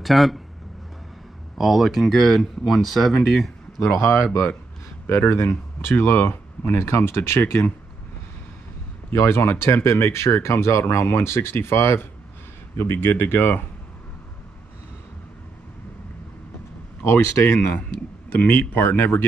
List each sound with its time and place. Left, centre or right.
0.0 s speech: centre
1.6 s speech: centre
4.0 s speech: left
9.1 s speech: left
17.6 s speech: centre